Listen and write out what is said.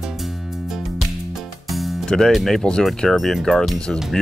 Today, Naples Zoo at Caribbean Gardens is